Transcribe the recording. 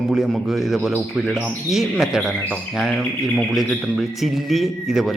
പുളി നമുക്ക് ഇതേപോലെ ഉപ്പിലിടാം. ഈ മെത്തേഡാണ് കേട്ടോ. ഞാൻ ഇരുമ്പുപുളിയൊക്കെ ഇട്ടിട്ടുണ്ട്. ചില്ലി ഇതേപോലെ.